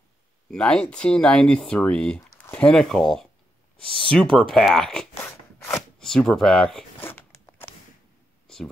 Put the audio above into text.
1993 Pinnacle Super Pack. Super Pack. Super.